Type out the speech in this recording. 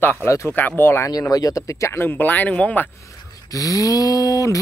តោះឥឡូវធ្វើការបឡានយើងដើម្បីយកទឹកទៅចាក់នៅបន្លាយហ្នឹងហ្មងបាទ។